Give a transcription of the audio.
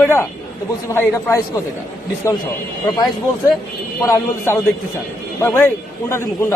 এটা তো বলছি ভাই এটা প্রাইস কত, এটা ডিসকাউন্ট সহ। ওরা প্রাইস বলছে, পরে আমি বলছি আরো দেখতে চান ভাই, ভাই কোনটা দিব কোনটা।